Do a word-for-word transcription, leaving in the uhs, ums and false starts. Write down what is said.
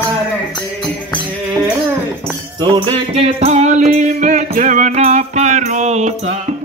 सोने के थाली में जेवना परोसा।